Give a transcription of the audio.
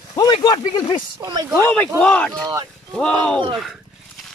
Oh my God, big fish! Oh my God! Oh my God! Wow!